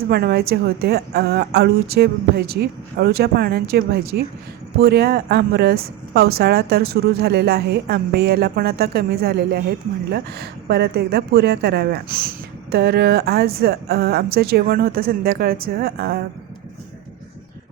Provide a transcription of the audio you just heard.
बनवायचे होते अळूचे भजी, अळूच्या पानांचे भजी, पुऱ्या, आमरस. पावसाळा तर सुरू झालेला आहे, आंबे यायला पण आता कमी झालेले आहेत, म्हणलं परत एकदा पुऱ्या कराव्या. तर आज आमचं जेवण होतं संध्याकाळचं.